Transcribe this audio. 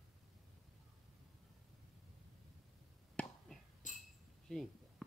5.